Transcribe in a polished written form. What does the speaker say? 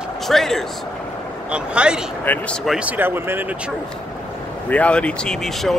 Traitors. I'm Heidi. And you see, well, you see that with Men in the Truth. Reality TV show.